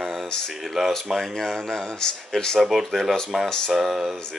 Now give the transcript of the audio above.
Y las mañanas, el sabor de las masas.